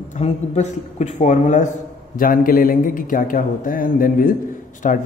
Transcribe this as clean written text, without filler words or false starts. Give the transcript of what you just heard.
हम बस कुछ फॉर्मूलाज जान के ले लेंगे कि क्या क्या होता है, and then we'll start.